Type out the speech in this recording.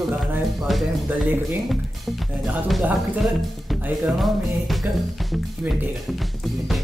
ගානාවේ භාවිත වෙන මුදල් ඒකකෙන් 13,000ක් විතර අය කරනවා මේ එක ඉවෙන්ට් එකකට. ඉවෙන්ට්.